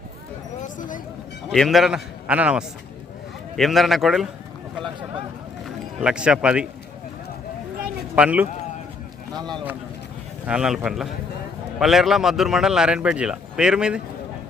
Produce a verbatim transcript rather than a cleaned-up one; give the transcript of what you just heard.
ఏం ధరనా అన్న? నమస్తే. ఏం ధరనా కోడలు? లక్ష పది. పండ్లు? నాలుగు నాలుగు పండ్ల. పల్లెర్ల, మద్దూరు మండలం, నారాయణపేట జిల్లా. పేరు మీది?